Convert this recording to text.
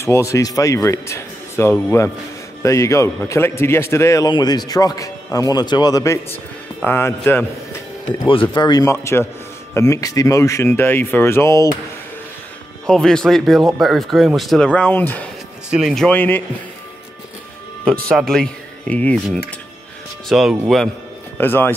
Was his favourite. So there you go. I collected yesterday along with his truck and one or two other bits, and it was a very much a mixed emotion day for us all. Obviously, it'd be a lot better if Graham was still around, still enjoying it, but sadly he isn't. So as I